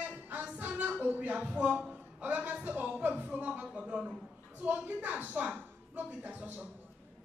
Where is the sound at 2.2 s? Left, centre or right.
Right.